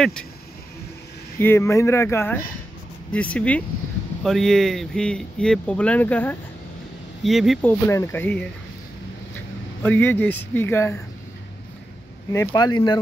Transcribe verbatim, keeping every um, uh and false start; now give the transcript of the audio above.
ये महिंद्रा का है जेसीबी, और ये भी ये पोपलैंड का है, ये भी पोपलैंड का ही है, और ये जेसीबी का है, नेपाल इनर।